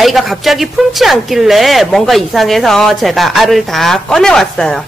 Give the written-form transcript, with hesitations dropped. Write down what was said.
아이가 갑자기 품지 않길래 뭔가 이상해서 제가 알을 다 꺼내왔어요.